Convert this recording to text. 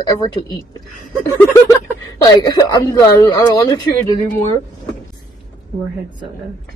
Forever to eat. Like, I'm done. I don't want to chew it anymore. Warhead soda.